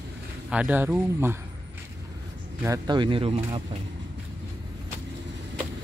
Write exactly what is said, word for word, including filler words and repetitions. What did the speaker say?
Ada rumah. Nggak tahu ini rumah apa ya.